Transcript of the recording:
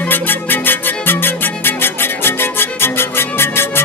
(no speech)